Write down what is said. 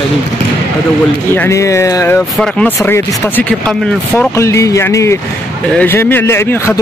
يعني هذا هو اللي يعني فريق النصر الرياضي سطاتي كيبقى من الفرق اللي يعني جميع اللاعبين خدوا.